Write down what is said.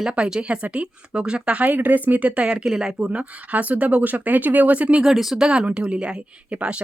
पाहिजे ह्यासाठी. बघू शकता, हा एक ड्रेस मी ते तयार केलेला आहे पूर्ण. हा सुद्धा बघू शकता, ह्याची व्यवस्थित मी घडीसुद्धा घालून ठेवलेली आहे. हे पहा. अशा.